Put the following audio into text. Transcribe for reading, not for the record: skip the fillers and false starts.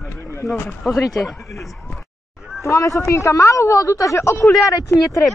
Dobre, pozrite. Tu máme, Sofinka, malú vodu, takže okuliare ti netreba.